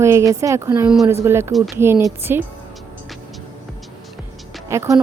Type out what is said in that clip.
হয়ে গেছে। এখন আমি মরিচগুলোকে উঠিয়ে নিচ্ছি। এখন